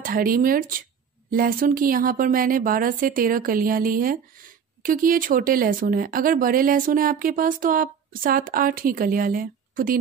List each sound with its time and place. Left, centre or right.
0.0 s speech: right